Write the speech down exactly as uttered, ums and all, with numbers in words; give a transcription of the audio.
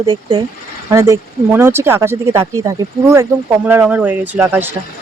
দেখতে, মানে দেখ মনে হচ্ছে কি আকাশের দিকে তাকিয়ে থাকে, পুরো একদম কমলা রঙের হয়ে গেছিলো আকাশটা।